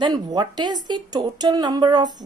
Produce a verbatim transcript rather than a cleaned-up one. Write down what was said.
Then what is the total number of